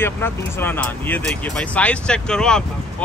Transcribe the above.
अपना दूसरा नान, ये देखिए भाई साइज चेक करो आप।